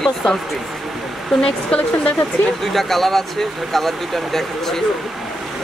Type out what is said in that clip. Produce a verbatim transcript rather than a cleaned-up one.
Soft. তো next collection দেখাচ্ছি। দুইটা কালার আছে, কালার দুইটা আমি দেখাচ্ছি।